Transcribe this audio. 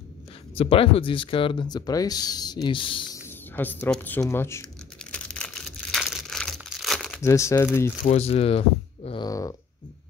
The price of this card, the price has dropped so much. They said it was.